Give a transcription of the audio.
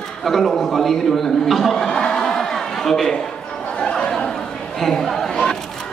แล้วก็ลง story ให้ดูนั่นแหละไม่มี โอเค แฮ่